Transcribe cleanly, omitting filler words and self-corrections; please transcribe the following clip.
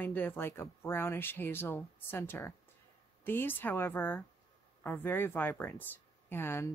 Kind of like a brownish hazel center. These, however, are very vibrant and